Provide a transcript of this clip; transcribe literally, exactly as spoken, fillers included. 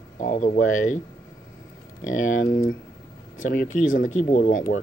all the way, and some of your keys on the keyboard won't work.